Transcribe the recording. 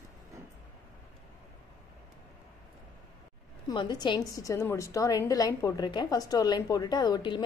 நம்ம வந்து chain stitch வந்து முடிச்சிட்டோம். 2 லைன் போட்டிருக்கேன். ஃபர்ஸ்ட் ஒரு லைன் போட்டுட்டு அது ஒட்டிலுமே.